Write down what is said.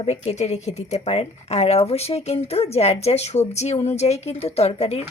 কেটে রেখে দিতে পারেন। আর অবশ্যই কিন্তু যার যার সবজি অনুযায়ী কিন্তু তরকারির।